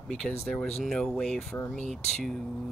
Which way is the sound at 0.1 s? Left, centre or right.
Centre.